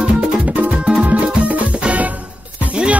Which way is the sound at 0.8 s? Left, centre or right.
Right.